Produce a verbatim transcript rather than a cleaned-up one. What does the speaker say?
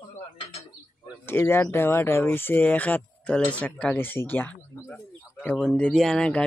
Either ডাবা ডাবিছে এক হাত তলে চাক্কা গেছে গিয়া। এবং যদি আনা গাড়ি।